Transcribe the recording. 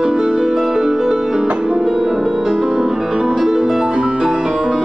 (no speech)